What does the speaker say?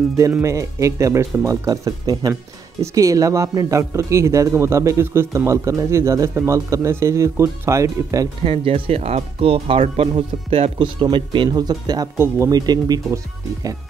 दिन में एक टैबलेट इस्तेमाल कर सकते हैं। इसके अलावा आपने डॉक्टर की हिदायत के मुताबिक इसको इस्तेमाल करना है। इसके ज़्यादा इस्तेमाल करने से इसके कुछ साइड इफ़ेक्ट हैं, जैसे आपको हार्ट बर्न हो सकता है, आपको स्टोमच पेन हो सकता है, आपको वोमिटिंग भी हो सकती है।